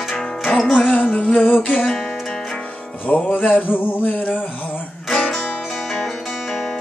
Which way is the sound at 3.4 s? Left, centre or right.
Left.